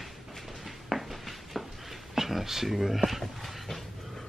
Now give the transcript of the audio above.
I'm trying to see where.